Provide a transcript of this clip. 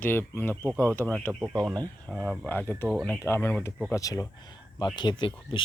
পোকাও তেমন একটা পোকাও নাই। আগে তো অনেক আমের মধ্যে পোকা ছিল বা খেতে খুব বেশি।